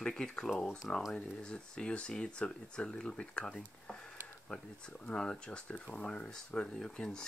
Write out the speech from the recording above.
Click it close. Now it is. You see, it's a little bit cutting, but it's not adjusted for my wrist. But you can